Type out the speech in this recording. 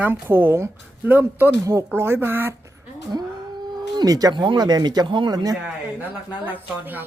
น้ำโขงเริ่มต้น 600 บาท มีจากห้องละแม่มีจากห้องละเนี่ย ใหญ่น่ารักน่ารักตอนครับ